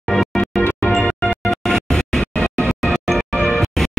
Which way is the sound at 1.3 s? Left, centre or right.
Centre.